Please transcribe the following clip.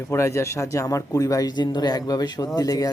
Vaporiser সাহায্যে আমার 20-22 দিন ধরে একভাবে সর্দি লেগে।